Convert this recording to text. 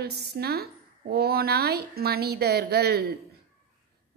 ஓநாய் மனிதர்கள்.